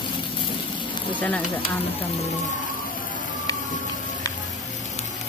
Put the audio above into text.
Wis enak anu sambelnya.